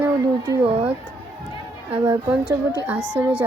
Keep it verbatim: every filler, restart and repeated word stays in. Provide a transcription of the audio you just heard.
দুটি রথ আবার পঞ্চবটী আশ্রমে।